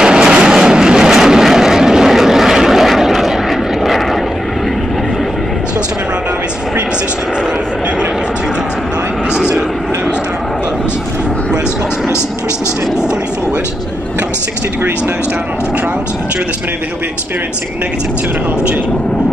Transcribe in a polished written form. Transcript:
Scott's coming round now, he's repositioning for a new manoeuvre for 2009. This is a nose down bunt, where Scott's going to push the stick fully forward, come 60 degrees nose down onto the crowd, and during this manoeuvre he'll be experiencing negative 2.5 G.